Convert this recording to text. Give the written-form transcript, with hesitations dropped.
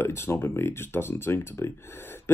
Snob in me, it just doesn't seem to be.